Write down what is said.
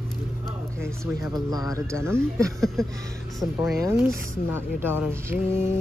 Okay, so we have a lot of denim. Some brands, Not Your Daughter's Jeans.